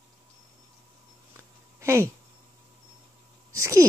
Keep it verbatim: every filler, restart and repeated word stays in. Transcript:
Hey. Ski.